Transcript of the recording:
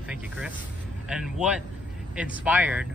Thank you, Chris. And what inspired